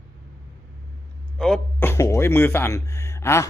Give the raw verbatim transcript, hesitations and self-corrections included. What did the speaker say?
โอ๊บโอ้โหมือสั่นอ่ะ